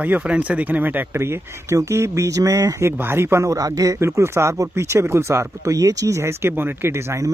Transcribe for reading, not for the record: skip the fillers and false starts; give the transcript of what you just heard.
भाइयों फ्रंट से दिखने में ट्रैक्टर ये, क्योंकि बीच में एक भारीपन और आगे बिल्कुल शार्प और पीछे बिल्कुल शार्प, तो ये चीज है इसके बोनेट के डिजाइन में।